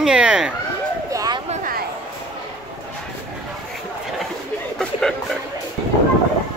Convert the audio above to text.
Nha. Dạ, cảm ơn thầy.